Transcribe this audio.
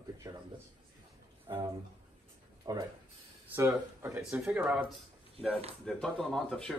Picture of this. All right. So, okay, so you figure out that the total amount of